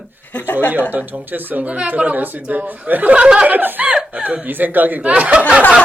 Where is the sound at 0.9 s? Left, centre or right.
Right.